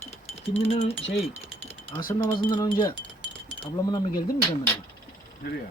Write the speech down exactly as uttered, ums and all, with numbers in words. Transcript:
İkindinden şey, asır namazından önce ablamına mı geldin mi sen benimle? Nereye?